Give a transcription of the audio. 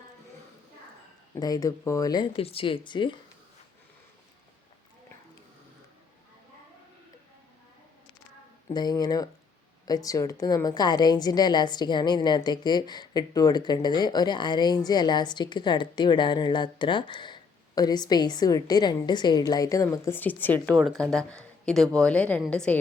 ഇതാ ഇതുപോലെ തിരിച്ച് വെച്ച് ഇതാ ഇങ്ങനെ വെച്ച് കൊടുത്ത് നമുക്ക് അര ഇഞ്ചിന്റെ എലാസ്റ്റിക്കാണ് ഇതിനകത്തേക്ക് ഇട്ട് കൊടുക്കേണ്ടത്. ഒരു അര ഇഞ്ച് എലാസ്റ്റിക് കടത്തി വിടാനുള്ള അത്ര ഒരു സ്പേസ് വിട്ട് രണ്ട് സൈഡിലായിട്ട് നമുക്ക് സ്റ്റിച്ച് ഇട്ട് കൊടുക്കാം. ദാ ഇതുപോലെ രണ്ട് സൈഡ്.